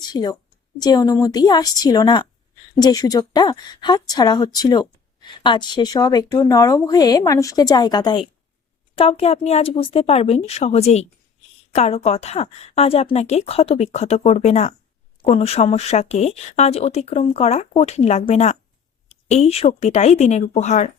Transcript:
ছিল, যে অনুমতি আসছিল না, যে সুযোগটা হাতছাড়া হচ্ছিল, আজ সেসব একটু নরম হয়ে মানুষকে জায়গা দেয়। কাউকে আপনি আজ বুঝতে পারবেন সহজেই। কারো কথা আজ আপনাকে ক্ষতবিক্ষত করবে না। কোনো সমস্যাকে আজ অতিক্রম করা কঠিন লাগবে না। এই শক্তিটাই দিনের উপহার।